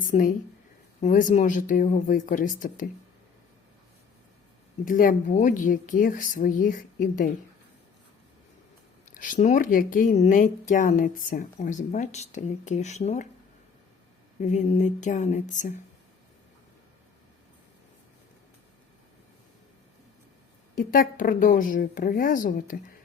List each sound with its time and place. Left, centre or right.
0.0 s speech: left
4.9 s speech: left
9.1 s speech: left
14.4 s a sound: left
20.7 s speech: left